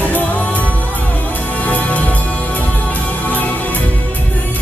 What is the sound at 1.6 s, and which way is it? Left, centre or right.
Music, left.